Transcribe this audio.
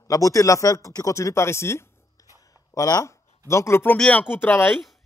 La beauté de l'affaire qui continue par ici. Voilà. Donc le plombier est en cours de travail.